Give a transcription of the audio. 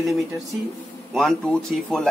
Millimeter. See, 1, 2, 3, 4.